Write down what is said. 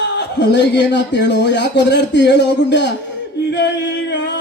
ಹಳೆಗೆ ಏನಾತ್ ಹೇಳು, ಯಾಕೆ ಒದ್ರಾಡ್ತಿ ಹೇಳು ಗುಂಡ್ಯ. ಇದೇ ಈಗ.